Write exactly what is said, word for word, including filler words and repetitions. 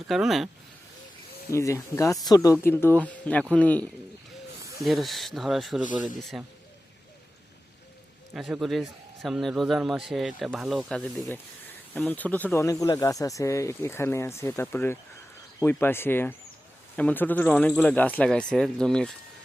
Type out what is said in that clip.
কারণে এই যে গাছ ছোট, কিন্তু এখনই ঢেঁড়স ধরা শুরু করে দিছে। আশা করি সামনে রোজার মাসে এটা ভালো কাজে দিবে। এমন ছোট ছোট অনেকগুলো গাছ আছে, এখানে আছে, তারপরে ওই পাশে এমন ছোট ছোট অনেকগুলো গাছ লাগাইছে জমির।